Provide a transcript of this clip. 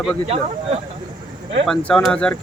बघितलं, 55,000.